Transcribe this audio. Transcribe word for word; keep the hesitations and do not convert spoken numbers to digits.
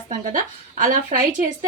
కదా, అలా ఫ్రై చేస్తే.